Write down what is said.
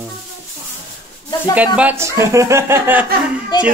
Second batch.